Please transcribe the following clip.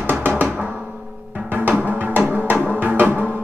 (no speech)